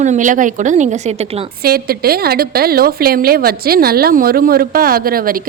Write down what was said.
3 மிளகாய் கூட நீங்கள் சேர்த்துக்கலாம். சேர்த்துட்டு அடுப்பை லோ ஃப்ளேம்லேயே வச்சு நல்லா மொறுமொறுப்பாக ஆகுற வரைக்கும்.